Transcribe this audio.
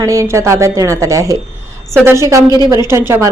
ठाणे यांच्या ताब्यात देण्यात आले आहे. सदरची कामगिरी वरिष्ठांच्या.